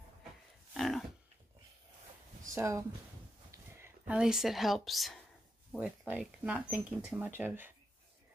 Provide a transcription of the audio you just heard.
I don't know. So at least it helps with like not thinking too much of.